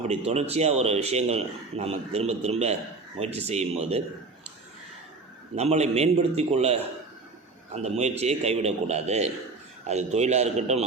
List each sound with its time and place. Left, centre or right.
0.1 s speech: right
5.5 s speech: right